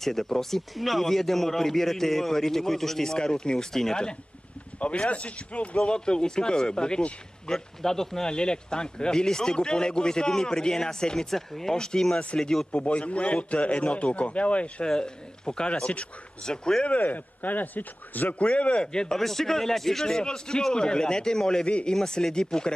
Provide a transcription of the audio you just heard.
Да проси и вие да му прибирате парите, които ще изкара от милостинята. Абе аз си чупи от главата от тук, бе. Буклук. Дадох на Леля Китанка. Били сте го по неговите думи преди една седмица. Още има следи от побой от едното око. Бяла ще покажа всичко. За кое, бе? Ще покажа всичко. За кое, бе? Абе стига, стига. Погледнете, моля ви, има следи по